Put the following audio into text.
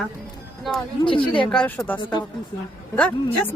Чечілія каже, що да, сказала. Да? Чесно?